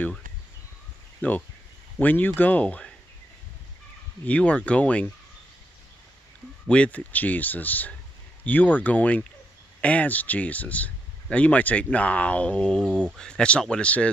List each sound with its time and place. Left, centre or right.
1.2 s speech: left
4.3 s speech: centre
6.7 s speech: centre